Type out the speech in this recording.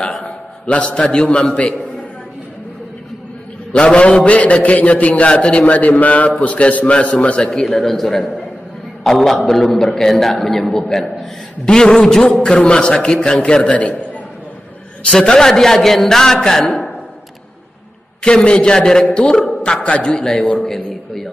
Lah stadium 4. Lah baubek dakeknyo tingga tu dima-dima, puskesmas, rumah sakik, ndak ado ansuran. Allah belum berkehendak menyembuhkan. Dirujuk ke rumah sakit kanker tadi. Setelah diagendakan ke meja direktur, takajuik lah Ewor Kelly ko, ya